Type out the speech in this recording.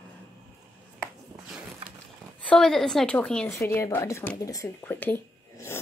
Sorry that there's no talking in this video, but I just want to get it through quickly.